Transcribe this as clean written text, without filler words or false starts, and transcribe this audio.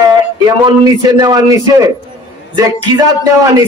এমন নিচে নেওয়া নিচে যে কি জাত নেওয়া নিচে।